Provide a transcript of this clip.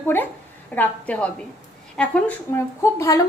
করে রাখতে হবে। এখন খুব ভালো।